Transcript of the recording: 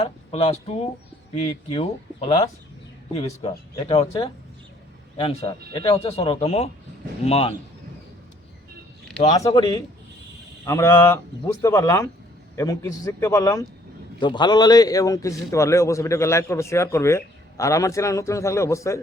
Plus two P Q plus Q square. এটা হচ্ছে answer, এটা হচ্ছে সরলতম মান। তো আশা করি আমরা বুঝতে পারলাম এবং কিছু শিখতে পারলাম। তো ভালো লাগলে এবং কিছু শিখতে পারলে অবশ্যই ভিডিওকে লাইক করবে, শেয়ার করবে, আর আমার চ্যানেল নতুন থাকলে অবশ্যই।